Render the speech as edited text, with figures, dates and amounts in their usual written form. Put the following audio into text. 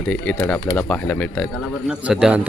येताना आपल्याला पाहायला मिळत आहेत. सध्या.